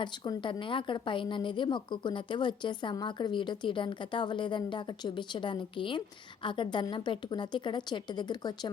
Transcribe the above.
నడుచుకుంటానే అక్కడ పైన అనేది మొక్కుకునైతే వచ్చేసాము. అక్కడ వీడియో తీయడానికి అయితే అవ్వలేదండి అక్కడ చూపించడానికి. అక్కడ దండం పెట్టుకున్నైతే ఇక్కడ చెట్టు దగ్గరికి వచ్చాము.